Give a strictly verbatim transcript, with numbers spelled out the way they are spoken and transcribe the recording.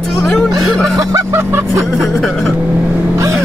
Does anyone do that?